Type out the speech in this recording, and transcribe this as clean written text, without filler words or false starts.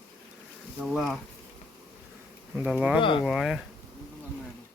Дала. Дала, буває. Дала меду.